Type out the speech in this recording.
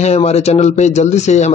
हैं हमारे चैनल पे, जल्दी से।